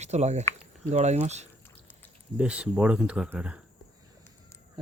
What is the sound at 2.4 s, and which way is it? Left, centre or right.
Speech, centre.